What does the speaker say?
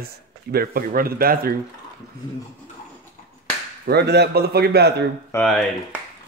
You better fucking run to the bathroom. Run to that motherfucking bathroom. Alright.